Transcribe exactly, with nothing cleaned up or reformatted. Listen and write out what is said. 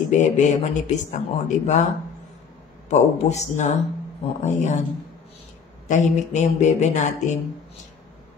Bebe, manipis lang, oh, di ba? Paubos na. Oh, ayan. Tahimik na yung bebe natin.